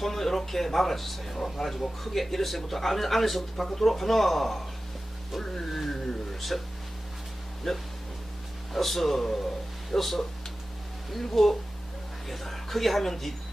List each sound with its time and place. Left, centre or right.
0.0 s speech: centre
5.7 s a sound: centre
7.6 s speech: centre